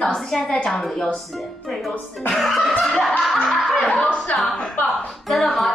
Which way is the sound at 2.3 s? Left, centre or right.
Centre.